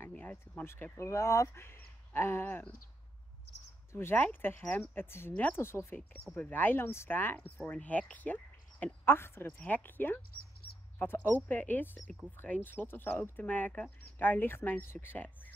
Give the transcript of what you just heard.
Maakt niet uit, het manuscript was wel af. Toen zei ik tegen hem, het is net alsof ik op een weiland sta voor een hekje. En achter het hekje, wat open is, ik hoef geen slot of zo open te maken, daar ligt mijn succes.